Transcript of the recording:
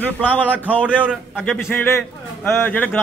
पलाह् वाला खौड़ दे और अग्गें पिच्छें जेह्ड़े ग्रां।